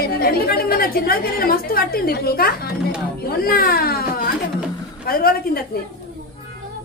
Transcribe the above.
ఎందుకంటే మన చిన్న పిల్లలు మస్తు పట్టింది ఇప్పుడు మొన్న అంటే 10 రోజుల కిందటనే.